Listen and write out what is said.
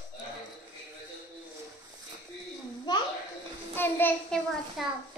And this is what's up.